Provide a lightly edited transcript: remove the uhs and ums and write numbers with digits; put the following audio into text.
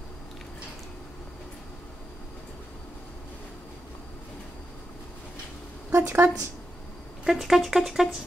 こっちこっち。こっちこっちこっちこっち。